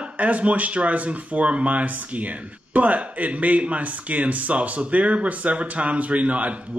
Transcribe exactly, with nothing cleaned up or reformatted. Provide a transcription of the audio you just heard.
As moisturizing for my skin, but it made my skin soft. So there were several times where, you know, I